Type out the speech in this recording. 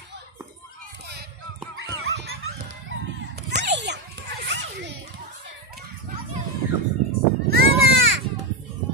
Mama!